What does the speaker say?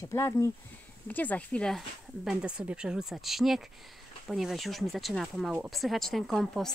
Cieplarni, gdzie za chwilę będę sobie przerzucać śnieg, ponieważ już mi zaczyna pomału obsychać ten kompost.